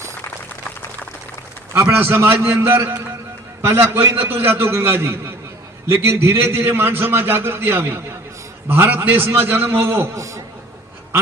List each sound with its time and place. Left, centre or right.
1.7 s a man's voice: right